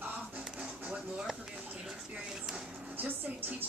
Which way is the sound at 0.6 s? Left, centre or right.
Right.